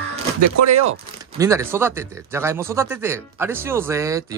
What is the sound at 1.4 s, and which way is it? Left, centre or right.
Speech, centre.